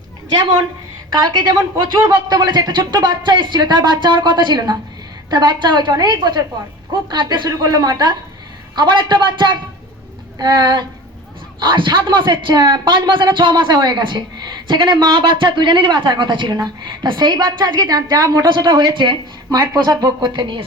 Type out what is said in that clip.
যেমন কালকে যেমন প্রচুর ভক্ত বলেছে, একটা ছোট্ট বাচ্চা এসেছিল, তার বাচ্চা হওয়ার কথা ছিল না, তার বাচ্চা হয়েছে অনেক বছর পর, খুব কাঁদতে শুরু করলো মাটা। আবার একটা বাচ্চা আর 7 মাসে, 5 মাসে না 6 মাসে হয়ে গেছে, সেখানে মা বাচ্চা দুজনেরই বাঁচার কথা ছিল না। তা সেই বাচ্চা আজকে যা মোটা সোটা হয়েছে, মায়ের প্রসাদ ভোগ করতে নিয়ে।